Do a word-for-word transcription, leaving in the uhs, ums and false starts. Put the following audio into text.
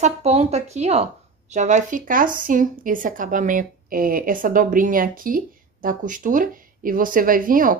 Essa ponta aqui, ó, já vai ficar assim, esse acabamento, é, essa dobrinha aqui da costura. E você vai vir, ó,